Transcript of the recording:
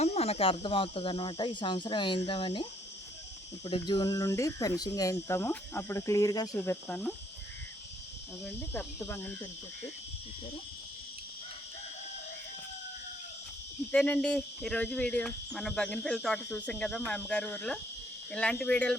మనకు అర్థమవుతుంది అనమాట ఈ సంవత్సరం వేయిందామని. ఇప్పుడు జూన్ నుండి ఫెన్సింగ్ వేయిస్తాము, అప్పుడు క్లియర్గా చూపిస్తాను. అదండి పెద్ద బంగినపల్లి చెట్టు చూసారా. అంతేనండి ఈరోజు వీడియో. మనం బంగినపల్లి తోట చూసాం కదా మా అమ్మగారి ఊర్లో. ఇలాంటి వీడియోలు.